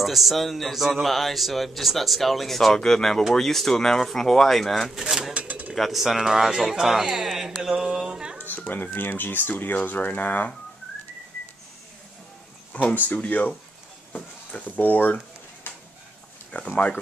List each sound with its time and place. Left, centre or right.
0.0 s a man's voice: centre
5.3 s a sound: right
5.8 s speech: centre
8.6 s speech: left
12.9 s speech: left
15.7 s a sound: left
16.5 s speech: left